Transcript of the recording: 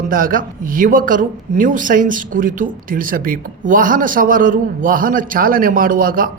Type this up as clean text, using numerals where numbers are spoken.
ಬಂದಾಗ ಯುವಕರು new science ಕುರಿತು ತಿಳಿಸಬೇಕು. ವಾಹನ ಸವಾರರು ವಾಹನ ಚಾಲನೆ ಮಾಡುವಾಗ.